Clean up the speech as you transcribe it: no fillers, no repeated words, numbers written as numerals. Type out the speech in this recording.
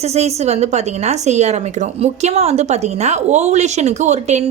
Exercise வந்து பார்த்திங்கன்னா செய்ய ஆரம்பிக்கணும். முக்கியமாக வந்து பார்த்திங்கன்னா ஓவுலேஷனுக்கு ஒரு 10